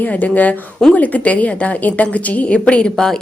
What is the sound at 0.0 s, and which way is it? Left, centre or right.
A woman's voice, left.